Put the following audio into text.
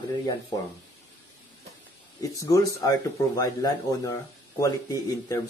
Agrarian form. Its goals are to provide landowner quality in terms